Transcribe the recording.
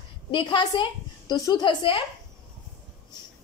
દેખાશે. તો શું થશે?